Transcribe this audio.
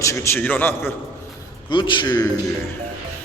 그치, 그치. 일어나. 그렇지.